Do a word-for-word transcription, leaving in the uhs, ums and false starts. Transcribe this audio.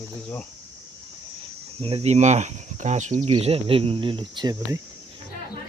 જો નદીમાં ઘાસ ઉગ્યું છે, લીલું લીલું જ છે બધું.